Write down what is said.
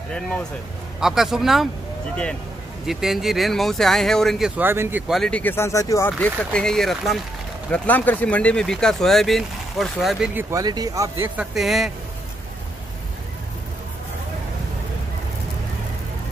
रेनमऊ से। आपका शुभ नाम? जितेन। जितेन जी रेनमऊ से आए हैं और इनके सोयाबीन की क्वालिटी किसान साथियों आप देख सकते हैं। ये रतलाम कृषि मंडी में बिका सोयाबीन और सोयाबीन की क्वालिटी आप देख सकते हैं।